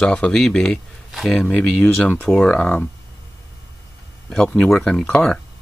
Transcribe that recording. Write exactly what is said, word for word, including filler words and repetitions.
Off of eBay and maybe use them for um, helping you work on your car.